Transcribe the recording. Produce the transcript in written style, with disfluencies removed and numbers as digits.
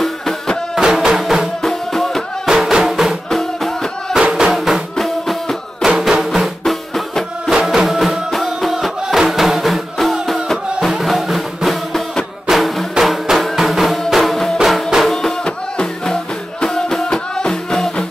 (no speech)